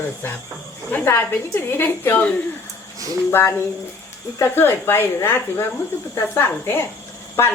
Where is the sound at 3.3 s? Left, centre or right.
Left.